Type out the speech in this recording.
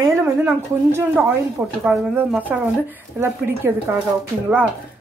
மேலே வந்து நாங்கள் கொஞ்சோண்டு ஆயில் போட்டிருக்கோம். அது வந்து மசாலா வந்து நல்லா பிடிக்கிறதுக்காக, ஓகேங்களா?